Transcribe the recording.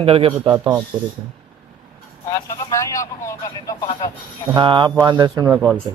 करके बताता हूँ आपको, रुको। हाँ, चलो मैं ही आपको कॉल कर लेता हूँ 5-10 मिनट। हाँ, आप 5-10 मिनट में कॉल कर।